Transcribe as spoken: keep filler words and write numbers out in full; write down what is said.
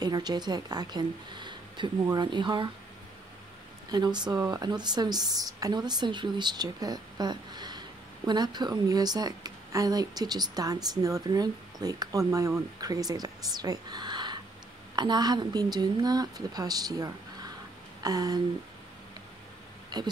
Energetic, I can put more into her. And also, I know this sounds I know this sounds really stupid, but when I put on music, I like to just dance in the living room, like on my own, crazy this, right? And I haven't been doing that for the past year, and it was.